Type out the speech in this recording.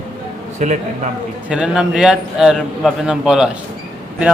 ছেলের নাম কি? ছেলের নাম রিয়াদ আর বাপের নাম পলাশ।